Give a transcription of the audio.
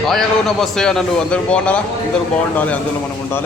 Hi, hello, నమస్తే అన్నలు, అందరూ బాగున్నారా? అందరూ బాగుండాలి, అందులో మనం ఉండాలి.